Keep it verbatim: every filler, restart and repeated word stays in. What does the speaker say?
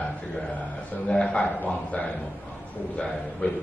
这个生在亥，旺在卯啊，库在未。